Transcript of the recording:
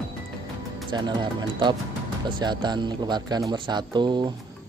Channel Harman Top, kesehatan keluarga nomor 1.